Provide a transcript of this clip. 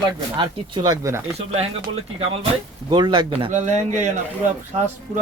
লাগবে না। আর কিচ্ছু লাগবে না। এইসব লেহেঙ্গা পরলে কি কামাল ভাই? গোল্ড লাগবে না। পুরা লেহেঙ্গা না, পুরা শ্বাস পুরা।